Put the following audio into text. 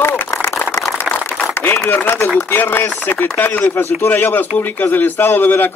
Elio Hernández Gutiérrez, secretario de Infraestructura y Obras Públicas del Estado de Veracruz.